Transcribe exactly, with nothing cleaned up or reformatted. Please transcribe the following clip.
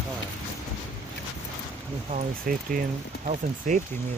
The following safety and health and safety meeting.